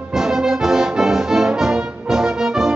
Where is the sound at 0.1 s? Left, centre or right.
Centre.